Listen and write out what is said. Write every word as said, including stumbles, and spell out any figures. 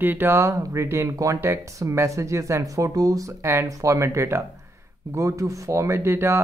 Data, retain contacts, messages and photos, and format data. Go to format data.